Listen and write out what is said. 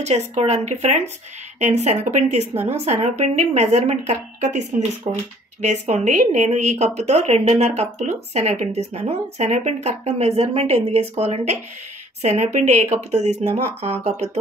చేసుకోవడానికి ఫ్రెండ్స్ నేను శనగపిండి తీసుకున్నాను. శనగపిండి మెజర్మెంట్ కరెక్ట్గా వేసుకోండి. నేను ఈ కప్పుతో 2.5 కప్పులు శనగపిండి తీసుకున్నాను. శనగపిండి కరెక్ట్గా మెజర్మెంట్ ఎందుకు వేసుకోవాలంటే శనగపిండి ఏ కప్పుతో తీసుకున్నామో ఆ కప్పుతో.